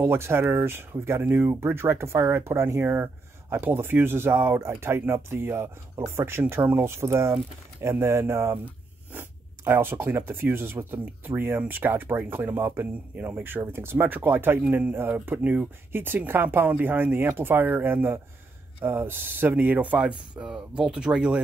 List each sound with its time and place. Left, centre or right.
0.0 s speech: right
9.7 s speech: right; by 21.4 s centre